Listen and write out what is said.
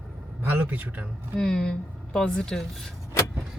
ভালো পিছু টান। পজিটিভ।